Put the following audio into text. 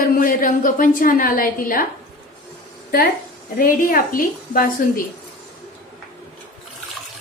मुळे रंग पण छान आलाय तिला. तर रेडी आपली बासुंदी.